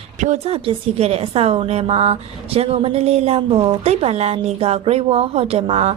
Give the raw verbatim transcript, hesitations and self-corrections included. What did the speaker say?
ပြိုကျပျက်စီးခဲ့တဲ့အဆောက်အအုံထဲမှာရန်ကုန်မန္တလေးလမ်းပေါ်သိပ္ပံလမ်းအနီးက Great Wall Hotel မှာ။